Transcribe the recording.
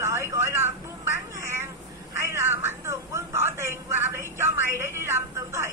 Lợi gọi là buôn bán hàng, hay là Mạnh Thường Quân bỏ tiền vào để cho mày để đi làm từ thiện.